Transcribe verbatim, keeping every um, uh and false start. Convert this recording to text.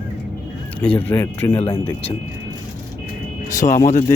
এই যে ট্রেনের লাইন দেখছেন। সো আমাদের।